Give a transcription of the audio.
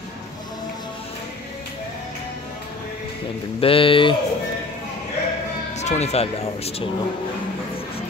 London Bay. It's $25 too.